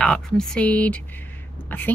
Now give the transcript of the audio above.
Start from seed. I think.